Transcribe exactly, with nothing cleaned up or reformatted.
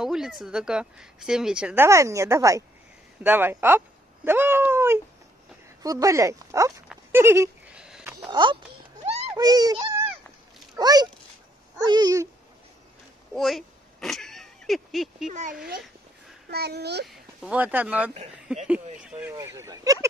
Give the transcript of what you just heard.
Улицу только в семь вечера. Давай мне, давай. Давай. Оп. Давай. Футболяй. Оп. Оп. Ой. Ой. Ой-ой-ой. Ой. Мами. Мами. Вот оно. Этого и стоило ожидать.